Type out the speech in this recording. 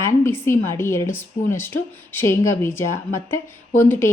PAN ಬಿಸಿ ಮಾಡಿ 2 ಸ್ಪೂನಷ್ಟು ಶೇಂಗಾ ಬೀಜ ಮತ್ತು 1.